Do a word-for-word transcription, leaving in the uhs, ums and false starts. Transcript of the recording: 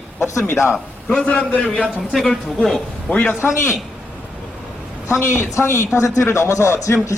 없습니다. 그런 사람들을 위한 정책을 두고 오히려 상위 상위 상위 이 퍼센트를 넘어서 지금.